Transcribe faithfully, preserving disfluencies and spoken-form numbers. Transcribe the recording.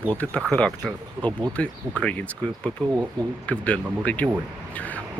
Роботи та характер роботи української П П О у південному регіоні.